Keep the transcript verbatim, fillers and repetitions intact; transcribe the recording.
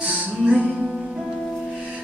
Сны.